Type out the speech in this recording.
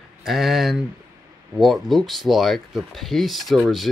And what looks like the piece de resistance.